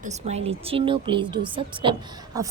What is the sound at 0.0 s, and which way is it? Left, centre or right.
A woman's voice, right.